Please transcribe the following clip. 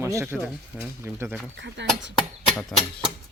মাছটা একটু দেখো। হ্যাঁ, ডিমটা দেখো। খাতা আনছি। খাতা আনছি।